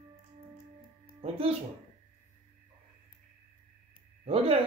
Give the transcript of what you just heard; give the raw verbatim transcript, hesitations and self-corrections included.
Like this one. Okay.